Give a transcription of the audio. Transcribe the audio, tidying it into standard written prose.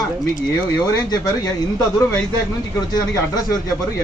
మీకు ఎవరేం చెప్పారు? ఇంత దూరం వైజాగ్ నుంచి ఇక్కడ వచ్చేదానికి అడ్రస్ ఎవరు చెప్పారు?